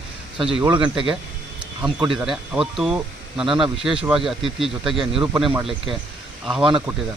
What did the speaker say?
ಸಂಜೆ 7 ಗಂಟೆಗೆ ಹಮ್ಮಿಕೊಂಡಿದ್ದಾರೆ. ಅವತ್ತು ನನ್ನನ್ನು ವಿಶೇಷವಾಗಿ ಅತಿಥಿ ಜೊತೆಗೆ ನಿರೂಪಣೆ ಮಾಡಲಿಕ್ಕೆ ಆಹ್ವಾನ ಕೊಟ್ಟಿದ್ದಾರೆ.